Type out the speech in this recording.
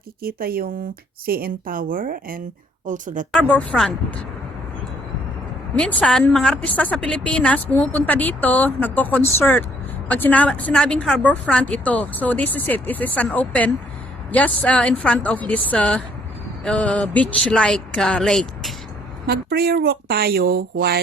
Makikita yung CN Tower and also the Harbor Front. Minsan, mga artista sa Pilipinas pumupunta dito, nagko-concert. Pag sinabing Harbor Front ito. So this is it. This is an open just in front of this beach-like lake. Mag-prayer walk tayo while